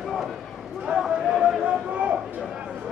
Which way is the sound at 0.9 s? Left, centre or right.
Centre.